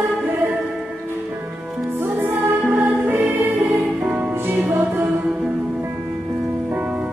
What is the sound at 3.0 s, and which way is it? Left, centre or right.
Music, right.